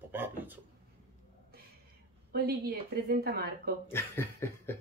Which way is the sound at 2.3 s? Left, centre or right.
Right.